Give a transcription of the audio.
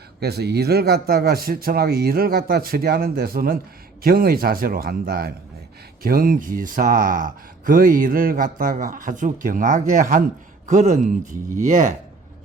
그래서 일을 갖다가 실천하고 일을 갖다가 처리하는 데서는 경의 자세로 한다. 경기사, 그 일을 갖다가 아주 경하게 한 그런 뒤에.